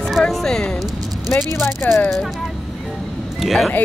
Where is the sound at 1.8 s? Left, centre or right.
Left.